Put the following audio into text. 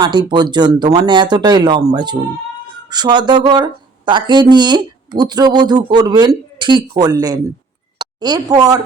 মাটি পর্যন্ত, মানে এতটাই লম্বা চুল। সওদাগর তাকে নিয়ে পুত্রবধূ করবেন ঠিক করলেন। এরপর।